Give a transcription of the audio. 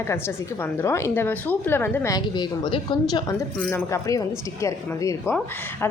கன்சிஸ்டன்சிக்கு வந்துடும். இந்த சூப்பில் வந்து மேகி வேகும்போது கொஞ்சம் வந்து நமக்கு அப்படியே வந்து ஸ்டிக்கியாக இருக்க மாதிரி இருக்கும்.